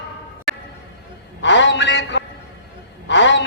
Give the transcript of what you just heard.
Awami League. Awami.